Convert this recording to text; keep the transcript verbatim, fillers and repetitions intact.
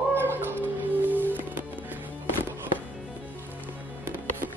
Oh my god.